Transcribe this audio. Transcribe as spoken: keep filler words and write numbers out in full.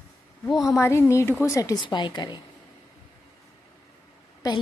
वो हमारी नीड को सेटिस्फाई करे। पहली।